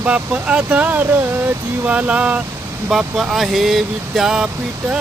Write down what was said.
बाप आधार जीवाला, बाप आहे विद्यापीठ.